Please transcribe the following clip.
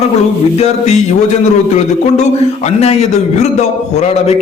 ವಿದ್ಯಾರ್ಥಿ ಯುವಜನರು ತಿಳಿದುಕೊಂಡು ಅನ್ಯಾಯದ ವಿರುದ್ಧ ಹೋರಾಡಬೇಕು.